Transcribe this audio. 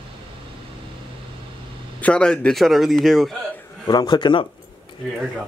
They try to really hear what I'm cooking up. Your airdrop.